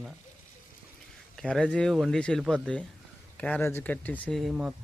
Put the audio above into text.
Carriage వండేసి వెళ్ళిపోద్ది. Carriage కట్టేసి మొత్తం.